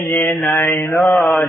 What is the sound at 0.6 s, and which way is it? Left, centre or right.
Mantra, left.